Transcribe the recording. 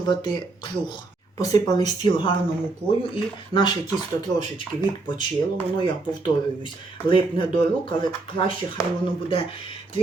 Круг. Посипали стіл гарно мукою, і наше тісто трошечки відпочило. Воно, я повторююсь, липне до рук, але краще хай воно буде.